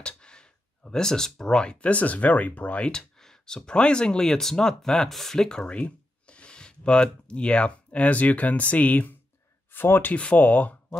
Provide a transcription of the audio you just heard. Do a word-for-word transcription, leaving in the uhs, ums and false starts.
This is bright. This is very bright. Surprisingly, it's not that flickery. But yeah, as you can see, forty-four.